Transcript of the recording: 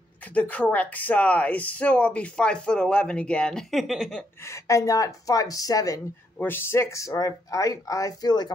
the correct size. So I'll be 5'11" again and not 5'7" or 6, or I feel like